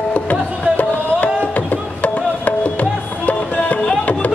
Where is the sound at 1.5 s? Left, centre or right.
Left.